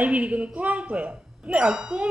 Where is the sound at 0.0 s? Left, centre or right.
Right.